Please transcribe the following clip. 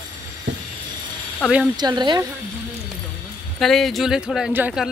अभी हम चल रहे हैं, पहले ये झूले थोड़ा एंजॉय कर।